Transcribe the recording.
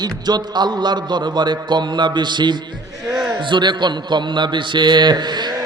ইজ্জত আল্লাহর দরবারে কম না বেশি? জোরে কোন, কম না বেশি?